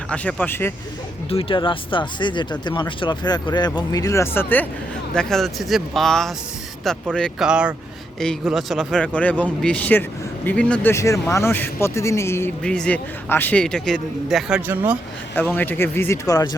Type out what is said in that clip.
আশেপাশে দুইটা রাস্তা আছে যেটাতে মানুষ চলাফেরা করে এবং মিডিল রাস্তাতে দেখা যাচ্ছে যে বাস, তারপরে কার এইগুলো চলাফেরা করে এবং বিশ্বের বিভিন্ন দেশের মানুষ প্রতিদিন এই ব্রিজে আসে এটাকে দেখার জন্য এবং এটাকে ভিজিট করার জন্য।